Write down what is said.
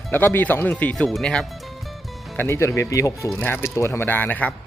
แล้วก็ B2140 นะครับ คันนี้จดทะเบียนปี 60 นะครับ เป็นตัวธรรมดานะครับ